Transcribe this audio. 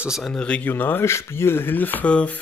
Das ist eine Regionalspielhilfe.